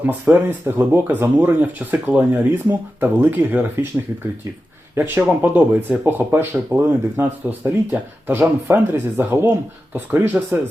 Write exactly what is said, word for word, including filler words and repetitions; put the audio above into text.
Атмосферність та глибоке занурення в часи колоніалізму та великих географічних відкриттів. Якщо вам подобається епоха першої половини дев'ятнадцятого століття та жанр фентезі загалом, то, скоріше все,